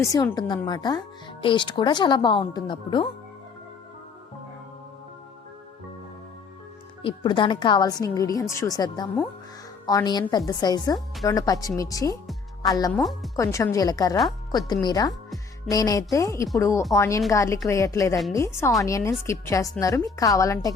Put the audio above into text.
ఉంటుందన్నమాట. టేస్ట్ కూడా చాలా బాగుంటుంది అప్పుడు. ఇప్పుడు దానికి కావాల్సిన ఇంగ్రీడియంట్స్ చూసేద్దాము. ఆనియన్ పెద్ద సైజు, 2 పచ్చిమిర్చి, అల్లము, కొంచెం జీలకర్ర, కొత్తిమీర. నేనైతే ఇప్పుడు ఆనియన్ గార్లిక్ వేయట్లేదండి. సో ఆనియన్ నేను స్కిప్ చేస్తున్నారు. మీకు కావాలంటే.